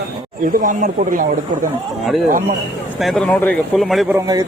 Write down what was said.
ಇದು ಆನ್ ಮಾಡ್ಕೊಡ್ರಿ, ನಾವು ಹೊಡೆದು ಕೊಡ್ತೇನೆ. ಆನ್ ಮಾಡಿ. ಸ್ನೇಹಿತರೆ, ನೋಡ್ರಿ, ಈಗ ಫುಲ್ ಮಳಿ ಬರೋಂಗಾಗೈತಿ.